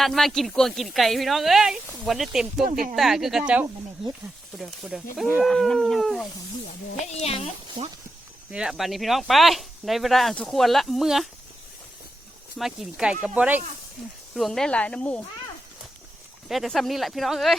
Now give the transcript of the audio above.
มากินกวางกินไก่พี่น้องเอ้ย บ่ได้เต็มโต๊ะเต็มตาคือกับเจ้า แม่เฮ็ดค่ะ ผู้เด้อ ผู้เด้อ เฮ็ดเบื่อ น้ำอีนางก้อยของเบื่อเด้อ เฮ็ดอีหยัง นี่แหละ บัดนี้พี่น้องไป ได้เวลาอันสมควรละ เมือ มากินไก่ก็บ่ได้หลวงได้หลายนะหมู่ ได้แต่ซ้ำนี่แหละพี่น้องเอ้ย